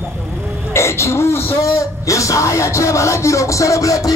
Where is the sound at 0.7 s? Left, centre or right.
Left.